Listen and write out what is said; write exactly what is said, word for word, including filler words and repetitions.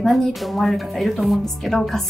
何って思われる方いると思うんですけど、滑